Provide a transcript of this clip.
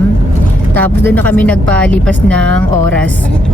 Tapos doon na kami nagpalipas ng oras.